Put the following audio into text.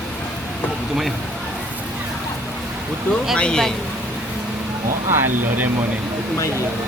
Putu mayang. Putu maye. Oh, alah demo ni. Putu maye.